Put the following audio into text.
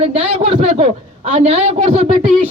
ನ್ಯಾಯ ಕೊಡಿಸ್ಬೇಕು. ಆ ನ್ಯಾಯ ಕೊಡಿಸೋದು ಬಿಟ್ಟು ಈ.